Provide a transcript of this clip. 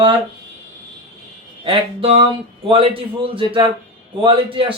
একদম কোয়ালিটিফুল, যেটার কোয়ালিটি।